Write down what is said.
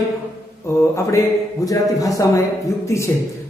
આપણે ગુજરાતી ભાષામાં યુક્તિ છે.